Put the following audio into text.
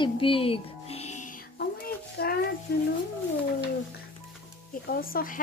Big. Oh my God, look. It also